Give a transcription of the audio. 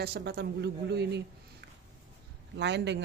Sebatang bulu-bulu ini lain dengan.